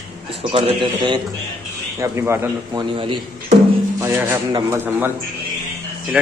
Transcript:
इसको कर देते हैं पैक। ये अपनी बाटल पानी वाली और यह है अपना डम्बल संबल।